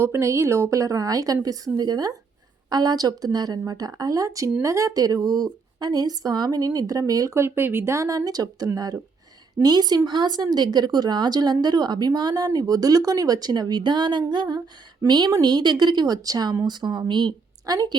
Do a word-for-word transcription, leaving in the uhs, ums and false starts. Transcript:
Open అయ్యి లోపల రాయి కనిపిస్తుంది కదా, అలా చెప్తున్నారనమాట. అలా చిన్నగా తెరువు అని స్వామిని నిద్ర మేల్కొల్పే విధానాన్ని చెప్తున్నారు. నీ సింహాసనం దగ్గరకు రాజులందరూ అభిమానాన్ని వదులుకొని వచ్చిన విధానంగా మేము నీ దగ్గరికి వచ్చాము స్వామి అని.